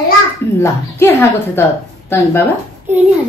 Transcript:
ल, के खाएको थियो त तैँले बाबा?